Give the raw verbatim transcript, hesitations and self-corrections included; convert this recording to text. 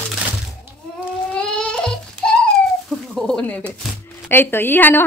ও নেবে। এই তো ইহানো।